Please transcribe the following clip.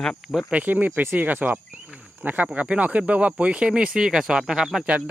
ครับเบิดไปเคมีไป4กระสอบ นะครับกับพี่น้องขึ้นเบิ่งว่าปุ๋ยเคมี4กระสอบนะครับ มันจะ